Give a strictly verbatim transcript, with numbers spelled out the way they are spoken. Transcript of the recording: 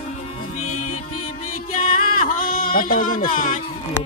বিটি বিকা হইল।